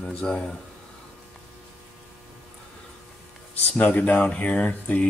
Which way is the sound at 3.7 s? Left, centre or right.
Left.